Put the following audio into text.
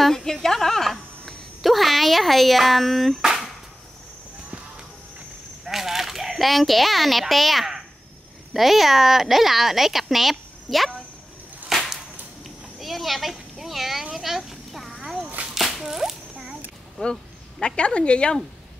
Kêu chết đó hả? Chú hai á thì đang trẻ nẹp te để cặp nẹp dách. Đi vô nhà đi, vô nhà nghe con. Trời. Ừ, đặt chết lên gì không?